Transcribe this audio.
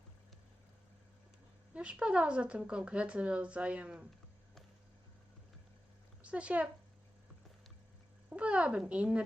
Nie przepadam za tym konkretnym rodzajem. W sensie, wolałabym inne.